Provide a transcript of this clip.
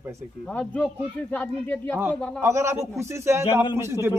पैसे की। हाँ, जो खुशी से आदमी दे दिया तो भला। अगर आपको खुशी से है तो आप खुशी से दे।